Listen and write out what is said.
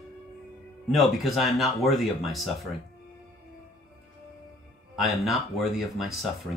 No, because I am not worthy of my suffering. I am not worthy of my suffering.